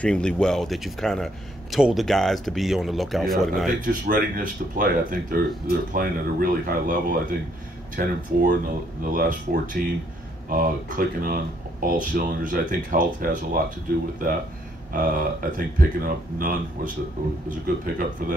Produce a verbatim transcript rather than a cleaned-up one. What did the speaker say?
Extremely well that you've kind of told the guys to be on the lookout for tonight? yeah, I think just readiness to play. I think they're they're playing at a really high level. I think ten and four in the, in the last fourteen, uh, clicking on all cylinders. I think health has a lot to do with that. Uh, I think picking up Nunn was a, was a good pickup for them.